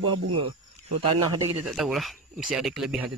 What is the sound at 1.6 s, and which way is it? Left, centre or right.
Speech, centre.